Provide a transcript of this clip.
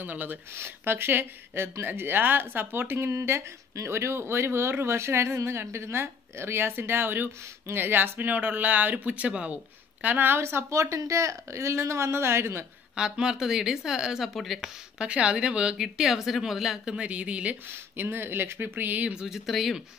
എന്നുള്ളത്. പക്ഷേ ആ സപ്പോർട്ടിങ്ങിന്റെ ഒരു വേറൊരു വേർഷനായിരുന്നു ഇന്ന് കണ്ടിരുന്ന റിയാസിന്റെ ആ ഒരു ജാസ്മിനോടുള്ള ആ ഒരു പുച്ഛഭാവവും. കാരണം ആ ഒരു സപ്പോർട്ടിന്റെ ഇതിൽ നിന്ന് വന്നതായിരുന്നു, ആത്മാർത്ഥതയുടെയും സപ്പോർട്ടിന്റെ. പക്ഷെ അതിനെ കിട്ടിയ അവസരം മുതലാക്കുന്ന രീതിയിൽ ഇന്ന് ലക്ഷ്മിപ്രിയയും സുചിത്രയും.